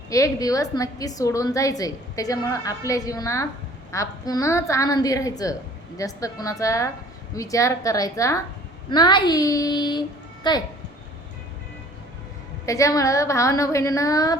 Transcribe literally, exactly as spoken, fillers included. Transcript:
एक दिवस नक्की सोडून जायचं आहे. त्याच्यामुळं आपल्या जीवनात आपणच आनंदी राहायचं, जास्त कुणाचा विचार करायचा नाही काय. त्याच्यामुळं भावानं बहिणीनं.